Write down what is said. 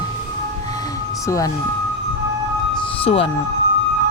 ส่วน